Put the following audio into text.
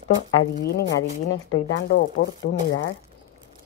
Adivinen, adivinen, estoy dando oportunidad.